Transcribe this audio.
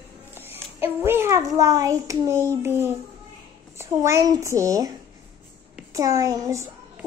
If we have like maybe 20 times